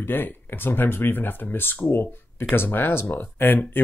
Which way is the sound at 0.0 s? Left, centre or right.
Left.